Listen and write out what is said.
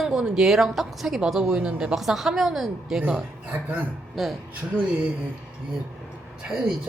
거는 얘랑 딱 색이 맞아 보이는데 막상 하면은 얘가 네, 약간 네. 주름이 이게 차이가 있잖아요.